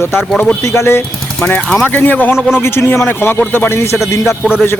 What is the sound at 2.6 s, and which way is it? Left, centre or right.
Speech, left.